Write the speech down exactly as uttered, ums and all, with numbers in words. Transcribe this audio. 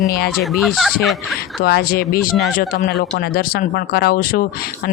આજે બીજ છે, તો આજે બીજના જો તમને લોકોને દર્શન પણ કરાવું છું. અને.